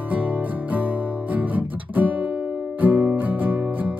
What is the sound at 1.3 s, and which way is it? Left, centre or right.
Guitar, right.